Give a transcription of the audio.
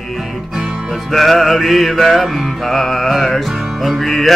Was valley vampires, hungry.